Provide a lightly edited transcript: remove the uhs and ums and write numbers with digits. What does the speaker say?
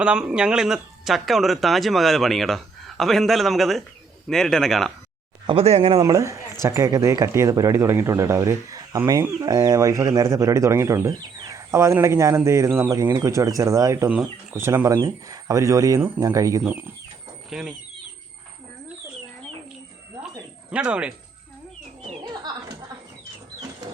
അപ്പോൾ ഞങ്ങൾ ഇന്ന് ചക്ക കൊണ്ടൊരു താജ്മഹൽ പണി കേട്ടോ. അപ്പോൾ എന്തായാലും നമുക്കത് നേരിട്ട് തന്നെ കാണാം. അപ്പോൾ ദേ അങ്ങനെ നമ്മൾ ചക്കയൊക്കെ ദേ കട്ട് ചെയ്ത് പരിപാടി തുടങ്ങിയിട്ടുണ്ട് കേട്ടോ. അവർ അമ്മയും വൈഫൊക്കെ നേരത്തെ പരിപാടി തുടങ്ങിയിട്ടുണ്ട്. അപ്പോൾ അതിനിടയ്ക്ക് ഞാൻ എന്ത് ചെയ്യുന്നു, നമ്മളെ കിങ്ങിണി കൊച്ചുമായിട്ട് ചെറുതായിട്ടൊന്ന് കുശലം പറഞ്ഞ് അവർ ജോലി ചെയ്യുന്നു, ഞാൻ കഴിക്കുന്നു. കിങ്ങിണി ഇങ്ങോട്ട് നോക്കണേ.